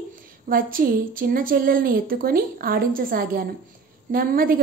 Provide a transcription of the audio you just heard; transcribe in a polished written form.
వచ్చి చిన్న చెల్లెల్ని ఎత్తుకొని ఆడించసాగాను. నెమ్మదిగా.